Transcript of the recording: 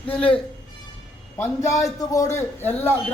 ഇതിൽ പഞ്ചായത്ത് ബോർഡ് എല്ലാ.